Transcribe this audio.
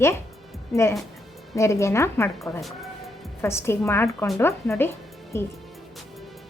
ನೆರಿಗೆನ ಮಾಡ್ಕೋಬೇಕು. ಫಸ್ಟ್ ಹೀಗೆ ಮಾಡಿಕೊಂಡು ನೋಡಿ ಹೀಗೆ.